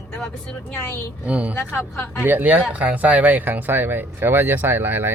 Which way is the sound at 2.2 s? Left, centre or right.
Right.